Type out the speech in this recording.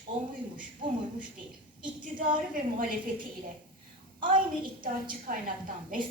O muymuş, bu muymuş değil. İktidarı ve muhalefeti ile aynı İttihatçı kaynaktan beslenmiş.